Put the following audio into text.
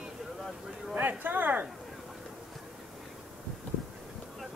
Matt, turn!